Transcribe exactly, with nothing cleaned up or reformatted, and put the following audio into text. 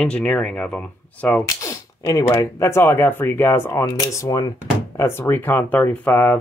Engineering of them. So anyway, that's all I got for you guys on this one. That's the Recon thirty-five.